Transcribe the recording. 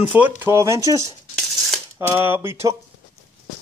1 foot, 12 inches. We took